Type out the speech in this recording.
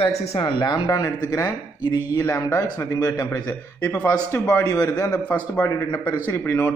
Axis நான் லேம்டான்னு எடுத்துக்கிறேன். இது E lambda, it's nothing but temperature. இப்போ ஃபர்ஸ்ட் பாடி வருது. அந்த ஃபர்ஸ்ட் பாடியோட டெம்பரேச்சர் இப்படி நோட்.